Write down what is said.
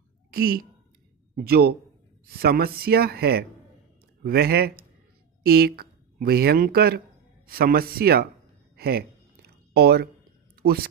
कि जो समस्या है वह एक भयंकर समस्या है और उस।